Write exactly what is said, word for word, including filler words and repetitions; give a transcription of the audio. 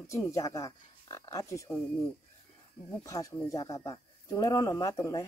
Chini jaga achu songni bupha songni jaga ba chungle rono ma tongnai.